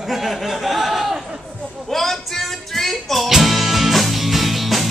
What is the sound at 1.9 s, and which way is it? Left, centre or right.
Music, centre.